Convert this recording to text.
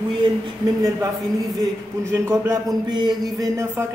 Debouye n, menm lè l pa fin rive, pou n jwenn kòb la pou n peye rive nan fak.